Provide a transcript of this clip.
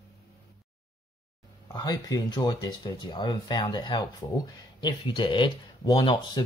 I hope you enjoyed this video and found it helpful. If you did, why not